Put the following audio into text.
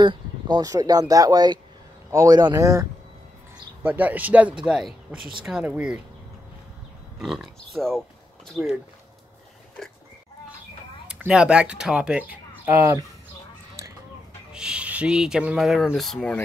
Going straight down that way, all the way down here. But she does it today, which is kind of weird. So, it's weird. Now, back to topic. She came in my room this morning.